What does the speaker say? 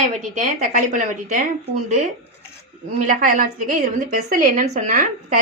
வெட்டிட்டேன், தக்காளி பழம் வெட்டிட்டேன், பூண்டு மிளகாய் எல்லாம் வச்சுருக்கேன். இதில் வந்து ஸ்பெஷல் என்னன்னு சொன்னால்